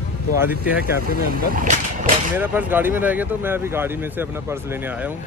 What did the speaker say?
तो आदित्य है कैफ़े में अंदर और मेरा पर्स गाड़ी में रह गया, तो मैं अभी गाड़ी में से अपना पर्स लेने आया हूँ।